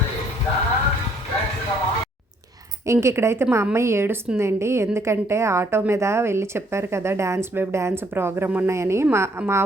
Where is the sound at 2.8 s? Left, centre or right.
Right.